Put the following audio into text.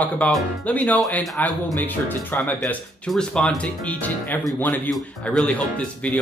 About, let me know and I will make sure to try my best to respond to each and every one of you. I really hope this video